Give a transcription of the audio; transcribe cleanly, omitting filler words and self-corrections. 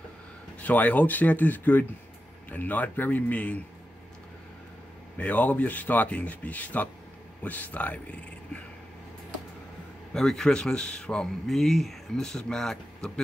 So I hope Santa's good and not very mean. May all of your stockings be stuck with styrene. Merry Christmas from me and Mrs. Mac, the